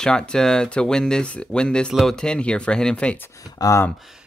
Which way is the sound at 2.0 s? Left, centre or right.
Centre.